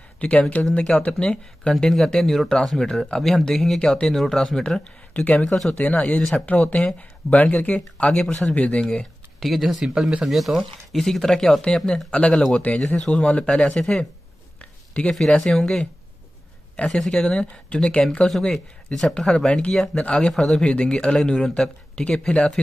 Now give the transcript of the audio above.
जो केमिकल के अंदर क्या होते हैं अपने कंटेन करते हैं न्यूरोट्रांसमीटर। अभी हम देखेंगे क्या होते हैं न्यूरोट्रांसमीटर। जो केमिकल्स होते हैं ना, ये रिसेप्टर होते हैं, बाइंड करके आगे प्रोसेस भेज देंगे, ठीक है। जैसे सिंपल में समझे तो इसी की तरह क्या होते हैं अपने अलग अलग होते हैं। जैसे सोच मान लो पहले ऐसे थे, ठीक है, फिर ऐसे होंगे, ऐसे ऐसे क्या करेंगे, जो अपने केमिकल्स हो गए रिसेप्टर के साथ बाइंड किया, then आगे फर्दर भेज देंगे अलग न्यूरॉन तक, ठीक है। फिर।